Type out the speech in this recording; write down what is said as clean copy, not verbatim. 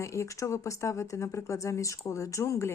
Якщо ви поставите, наприклад, замість школи джунглі,